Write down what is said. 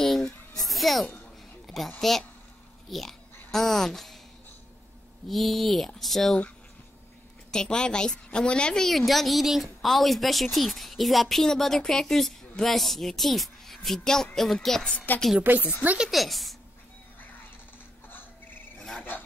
So, about that, yeah. Yeah, so, take my advice. And whenever you're done eating, always brush your teeth. If you have peanut butter crackers, brush your teeth. If you don't, it will get stuck in your braces. Look at this.